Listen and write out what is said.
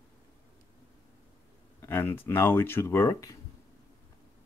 And now it should work.